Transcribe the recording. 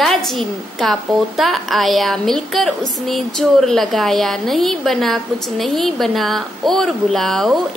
दादाजी का पोता आया, मिलकर उसने जोर लगाया, नहीं बना कुछ नहीं बना, और बुलाओ।